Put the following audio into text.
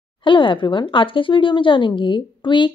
Hello everyone, आज के इस वीडियो में जानेंगे ट्वीक।